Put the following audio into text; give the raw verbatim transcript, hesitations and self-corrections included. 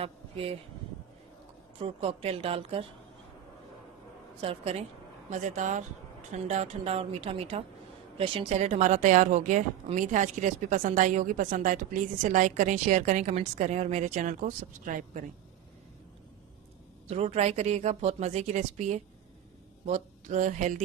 आप ये fruit cocktail डालकर सर्व करें। मज़ेदार ठंडा ठंडा और मीठा मीठा रशियन सैलेड हमारा तैयार हो गया है। उम्मीद है आज की रेसिपी पसंद आई होगी। पसंद आए तो प्लीज़ इसे लाइक करें, शेयर करें, कमेंट्स करें और मेरे चैनल को सब्सक्राइब करें। ज़रूर ट्राई करिएगा, बहुत मज़े की रेसिपी है, बहुत हेल्दी।